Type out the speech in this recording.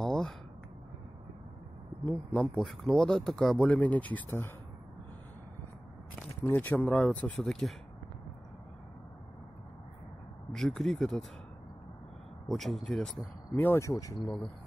Мало. Ну, нам пофиг. Но вода такая более-менее чистая. Мне чем нравится все-таки джиг-риг этот. Очень интересно. Мелочи очень много.